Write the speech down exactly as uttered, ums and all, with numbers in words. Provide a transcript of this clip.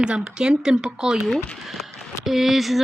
Zamkniętym pokoju. Yy,